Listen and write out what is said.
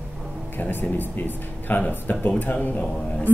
Can I say it's kind of double tongue or?